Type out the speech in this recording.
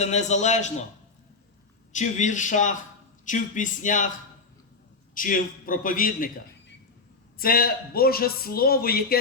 Незалежно, чи в віршах, чи в піснях, чи в проповідниках. Це Боже Слово, яке